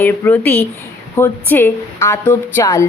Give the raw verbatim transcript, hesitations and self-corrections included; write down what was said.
প্রতি হচ্ছে আতপ চাল।